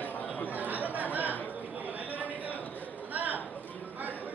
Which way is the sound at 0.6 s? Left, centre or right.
Right.